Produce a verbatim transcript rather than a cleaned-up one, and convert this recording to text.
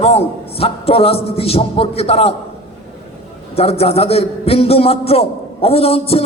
এবং ছাত্র রাজনীতি সম্পর্কে তারা যার যাদের বিন্দু মাত্র অবদান ছিল।